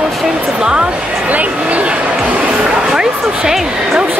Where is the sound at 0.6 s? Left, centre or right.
Centre.